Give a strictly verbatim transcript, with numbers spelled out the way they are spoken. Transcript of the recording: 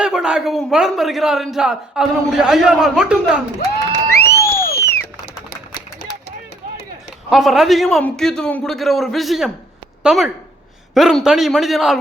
தலைவனாகவும் வளர்ந்து வருகிறார் என்றால் அது நம்முடைய ஐயாவால் மட்டும்தான். அவர் அதிகமாக முக்கியத்துவம் கொடுக்கிற ஒரு விஷயம் தமிழ். பெரும் தனி மனிதனால்.